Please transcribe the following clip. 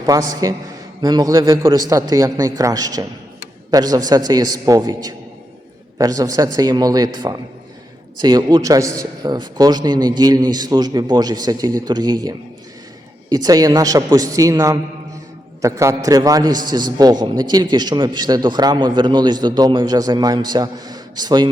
Пасхи ми могли використати якнайкраще. Перш за все, це є сповідь, перш за все, це є молитва, це є участь в кожній недільній службі Божій, в святій літургії. І це є наша постійна така тривалість з Богом. Не тільки що ми пішли до храму, вернулись додому і вже займаємося своїми.